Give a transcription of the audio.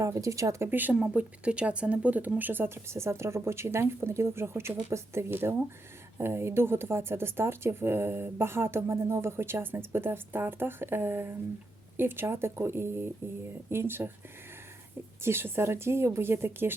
Дівчатка, більше, мабуть, підключатися не буду, тому що завтра, післязавтра робочий день, в понеділок вже хочу випустити відео. Йду готуватися до стартів. Багато в мене нових учасниць буде в стартах, і в чатику, і інших. Тішуся, радію, бо є такі,